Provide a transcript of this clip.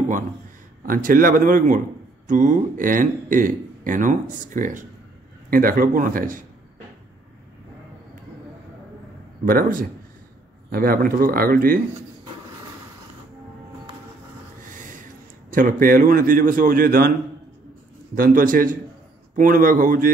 મૂકવાનો અને છેલ્લા પદ વર્ગમૂળ 2na એનો સ્ક્વેર. એ દાખલો પૂર્ણ થાય છે. બરાબર છે. હવે આપણે થોડુંક આગળ જોઈએ. ચલો, પહેલું અને ત્રીજું બસ હોવું જોઈએ ધન, ધન તો છે જ, પૂર્ણ વર્ગ હોવું જોઈએ.